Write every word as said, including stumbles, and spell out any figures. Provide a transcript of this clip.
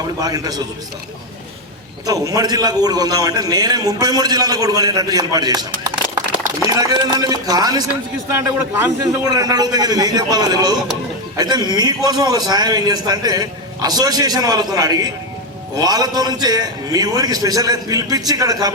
కబడ్డీ బాగా ఇంట్రెస్ట్ చూపిస్తాం. మొత్తం ఉమ్మడి జిల్లాకు కూడా కొందామంటే నేనే ముప్పై మూడు జిల్లాలకు కూడా కొనేటట్టు ఏర్పాటు చేశాను. మీ దగ్గర ఏంటంటే మీకు కాన్స్టిట్యున్సీకి ఇస్తా అంటే కూడా కాన్స్టిట్యున్సీ కూడా రెండు అడుగుతాయి కదా, నేను చెప్పాలో తెలియదు. అయితే మీకోసం ఒక సాయం ఏం చేస్తా అంటే, అసోసియేషన్ వాళ్ళతో అడిగి వాళ్ళతో నుంచే మీ ఊరికి స్పెషల్ పిలిపించి ఇక్కడ.